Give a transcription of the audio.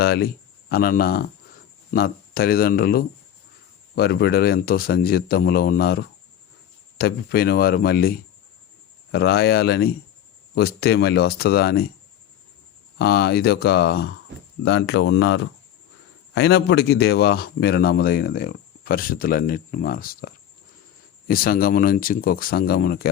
ఉండాలి అనన్న నా తల్లిదండ్రులు వారి బిడ్డలు ఎంతో సంజిత్తములో ఉన్నారు. తప్పిపోయిన వారు మళ్ళీ రాయాలని, వస్తే మళ్ళీ వస్తుందా అని ఇది ఒక దాంట్లో ఉన్నారు. అయినప్పటికీ దేవా, మీరు నమ్మదగిన దేవుడు, పరిస్థితులన్నింటిని మారుస్తారు. ఈ సంఘము నుంచి ఇంకొక సంఘమునికి.